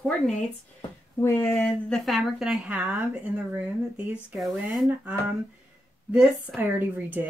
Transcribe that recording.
Coordinates with the fabric that I have in the room that these go in. This I already redid.